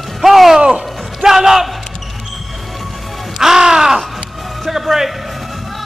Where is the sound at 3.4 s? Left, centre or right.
Centre.